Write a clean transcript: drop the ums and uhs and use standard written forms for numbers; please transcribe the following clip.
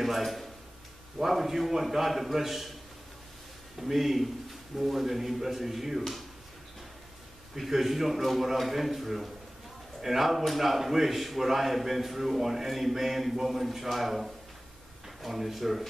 Like, why would you want God to bless me more than He blesses you? Because you don't know what I've been through. And I would not wish what I have been through on any man, woman, child on this earth.